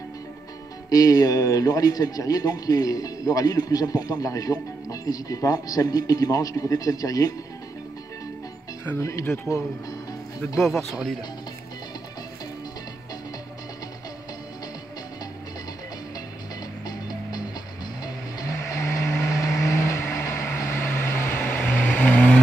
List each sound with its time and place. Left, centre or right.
0.8 s a man's voice: left
8.9 s speech: left
9.2 s speech: left
10.6 s speech: centre
16.8 s music: left
18.6 s vehicle: left; by 22.4 s centre